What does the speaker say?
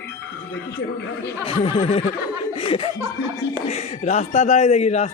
রাস্তা দাঁড়িয়ে দেখি।